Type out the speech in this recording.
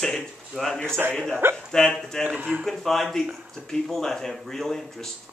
Well, you're saying that if you can find the people that have real interest.